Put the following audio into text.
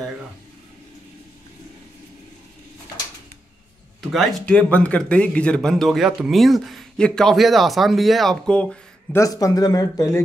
जाएगा। तो guys tape बंद करते ही गीजर बंद हो गया। तो मीन्स ये काफ़ी ज़्यादा आसान भी है, आपको 10-15 मिनट पहले।